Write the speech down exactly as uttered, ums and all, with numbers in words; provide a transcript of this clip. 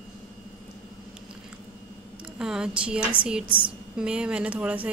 Chia seeds में मैंने थोड़ा सा।